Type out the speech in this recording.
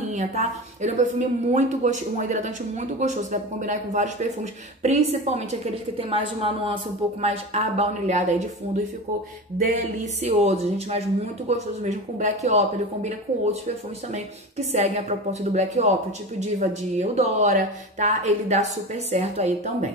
Tá? Ele é um perfume muito gostoso, um hidratante muito gostoso, dá pra combinar com vários perfumes, principalmente aqueles que tem mais uma nuance um pouco mais abaunilhada aí de fundo, e ficou delicioso, gente, mas muito gostoso mesmo com Black Opium. Ele combina com outros perfumes também que seguem a proposta do Black Opium, tipo Diva de Eudora, tá? Ele dá super certo aí também.